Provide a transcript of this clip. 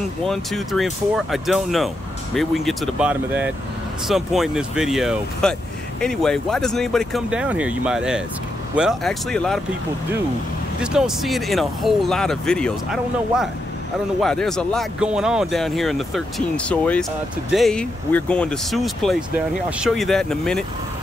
1, 2, 3, and 4? I don't know. Maybe we can get to the bottom of that at some point in this video. But anyway, why doesn't anybody come down here, you might ask? Well, actually, a lot of people do. You just don't see it in a whole lot of videos. I don't know why. I don't know why. There's a lot going on down here in the 13 Sois. Today, we're going to Sue's place down here. I'll show you that in a minute.